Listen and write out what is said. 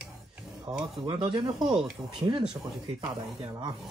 好，走完刀尖之后，走平刃的时候就可以大胆一点了啊。